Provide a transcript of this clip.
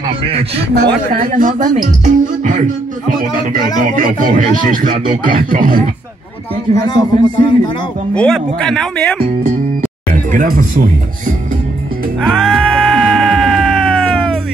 Malafaia novamente. Só mudar no meu nome, eu vou registrar no cartão. Quem tiver sofrendo se vira, não. Boa, pro canal mesmo. Gravações. Ah!